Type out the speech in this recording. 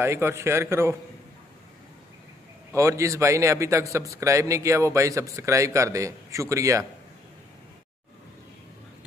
Like और share करो और जिस भाई ने अभी तक सब्सक्राइब नहीं किया, वो भाई सब्सक्राइब कर दे। शुक्रिया।